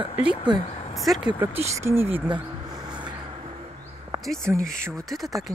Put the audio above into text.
Липы церкви практически не видно. Видите, у них еще вот это так.